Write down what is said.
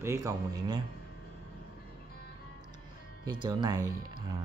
Ý cầu nguyện nhé. Cái chỗ này.